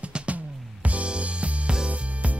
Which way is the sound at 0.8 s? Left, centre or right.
Right.